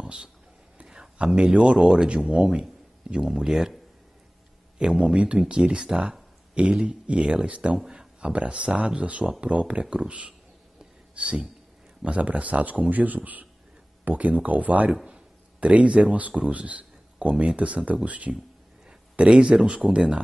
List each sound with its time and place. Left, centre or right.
0.0 s a sound: centre
1.1 s a man's voice: centre
4.7 s a man's voice: centre
7.8 s a man's voice: centre